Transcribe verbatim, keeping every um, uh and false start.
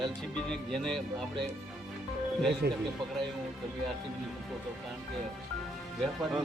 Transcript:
એલસીબીને જેને આપણે વહેલી તકે પકડાયું, તમે આરસીબીને મૂકો તો, કારણ કે વેપારી.